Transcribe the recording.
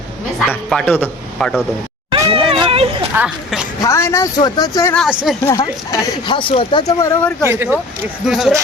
पाठवतो पाठवतो. ह्याला ना, हा आहे ना स्वतःच आहे ना, असेल ना, हा स्वतःच बरोबर करतो, दुसरं.